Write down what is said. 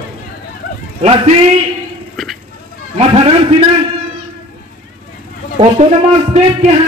Lasi mathadam sinang Autonomous State kehang.